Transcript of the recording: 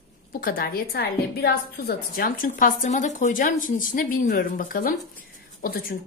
Bu kadar yeterli. Biraz tuz atacağım. Çünkü pastırma da koyacağım için içine bilmiyorum bakalım. O da çünkü